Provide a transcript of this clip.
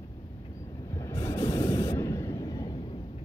(no speech)